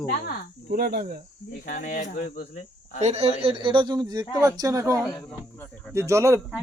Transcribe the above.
পুরা ডাঙ্গা। এখানে এক করে বসলে এটা তুমি দেখতে পাচ্ছেন এখন যে জলের।